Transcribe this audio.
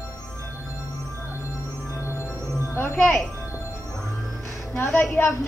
Okay. Now that you have